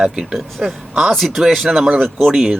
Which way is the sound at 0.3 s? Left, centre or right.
Centre.